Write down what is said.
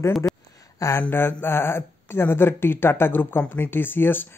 And another Tata Group company TCS.